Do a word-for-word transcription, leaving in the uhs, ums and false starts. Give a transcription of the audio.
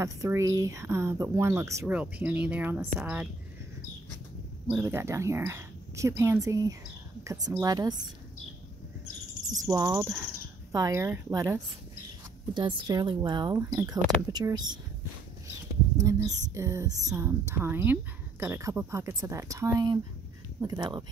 Have three, uh, but one looks real puny there on the side. What do we got down here? Cute pansy. Got some lettuce. This is wildfire lettuce. It does fairly well in cold temperatures. And this is some thyme. Got a couple pockets of that thyme. Look at that little